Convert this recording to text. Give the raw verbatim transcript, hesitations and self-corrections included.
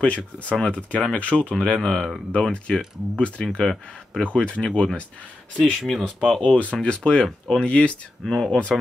Пэчик, сам этот Ceramic Shield, он реально довольно-таки быстренько приходит в негодность. Следующий минус по Always On Display. Он есть, но он.